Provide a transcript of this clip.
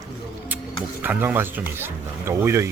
뭐 간장 맛이 좀 있습니다. 그러니까 오히려.